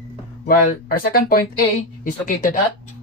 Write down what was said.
While our second point A is located at